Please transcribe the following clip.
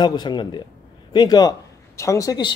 하고 상관돼요. 그러니까 창세기.